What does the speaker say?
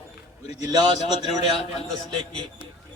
ഒരു ജില്ലാ ആശുപത്രിയുടെ അന്തസ്സിലേക്ക്.